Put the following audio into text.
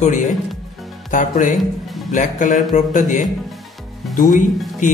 করিয়ে তারপরে ব্ল্যাক কালারের প্রপটা দিয়ে 2, 3।